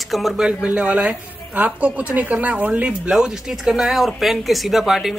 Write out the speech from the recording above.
कमर belt मिलने वाला है। आपको कुछ नहीं करना है, only blouse stitch करना है और पहन के सीधा पार्टी में।